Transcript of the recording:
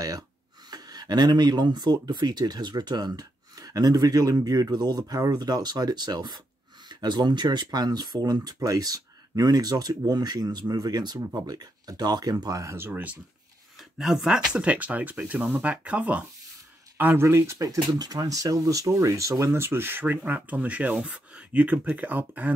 An enemy long thought defeated has returned. An individual imbued with all the power of the dark side itself. As long-cherished plans fall into place, new and exotic war machines move against the Republic. A dark empire has arisen. Now that's the text I expected on the back cover. I really expected them to try and sell the story, so when this was shrink-wrapped on the shelf, you could pick it up and